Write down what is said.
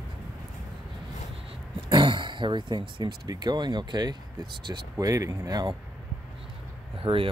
Everything seems to be going okay. It's just waiting now. Hurry up.